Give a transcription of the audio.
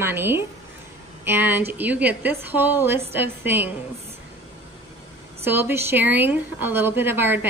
Money, and you get this whole list of things. So we'll be sharing a little bit of our